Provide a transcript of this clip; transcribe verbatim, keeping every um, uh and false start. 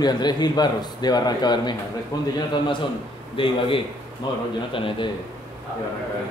Andrés Gil Barros, de Barrancabermeja. Responde Jonathan Mazón, de Ibagué. No, no, Jonathan es de, de Barrancabermeja.